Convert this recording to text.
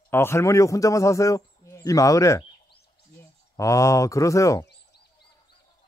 아, 할머니 혼자만 사세요? 예. 이 마을에? 예. 아, 그러세요?